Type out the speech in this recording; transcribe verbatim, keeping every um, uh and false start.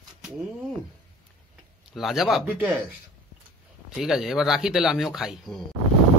লাজাবাব test. ঠিক আছে, এবার রাখি তাহলে, আমিও খাই। হুম।